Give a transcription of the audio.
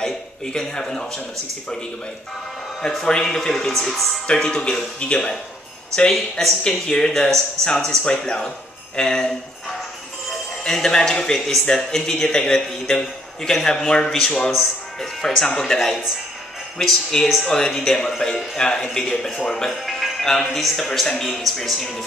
You can have an option of 64 gigabyte. But for here in the Philippines, it's 32 gigabyte. So as you can hear, the sounds is quite loud, and the magic of it is that NVIDIA Tegra 3, you can have more visuals, for example, the lights, which is already demoed by NVIDIA before, but this is the first time being experienced here in the